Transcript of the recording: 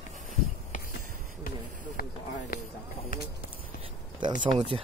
Đâu còn có ai để giải phóng đâu. Đã xong rồi chưa?